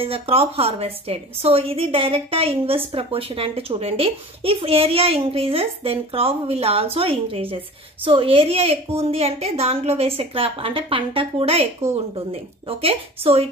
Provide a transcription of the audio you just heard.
The crop harvested. So ఇది డైరెక్టా inverse proportion అంటే చూడండి, if area increases then crop will also increases. So area ఎక్కువ ఉంది అంటే దాంట్లో వేసే క్రాప్ అంటే పంట కూడా ఎక్కువ ఉంటుంది. Okay, so.